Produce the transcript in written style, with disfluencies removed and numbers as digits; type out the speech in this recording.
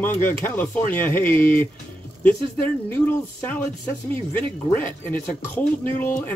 California. Hey, this is their noodle salad sesame vinaigrette, and it's a cold noodle and